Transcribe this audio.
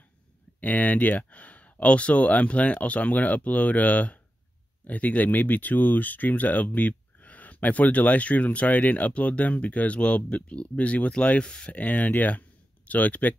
And yeah. Also, I'm gonna upload I think like maybe 2 streams of me, my 4th of July streams. I'm sorry I didn't upload them because, well, busy with life, and yeah. So expect.